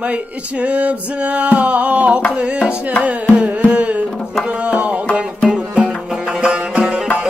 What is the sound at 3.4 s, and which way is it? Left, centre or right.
Carnatic music, right.